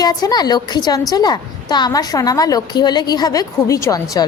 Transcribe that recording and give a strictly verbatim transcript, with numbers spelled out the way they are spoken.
আছে না লক্ষ্মী চঞ্চলা, তো আমার সোনামা লক্ষ্মী হলে কি হবে, খুবই চঞ্চল।